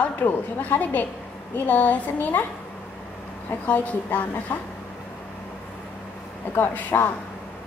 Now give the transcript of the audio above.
主ใช่ไหมคะเด็กๆ นี่เลยเส้นนี้นะ ค่อยๆขีดตามนะคะ แล้วก็上。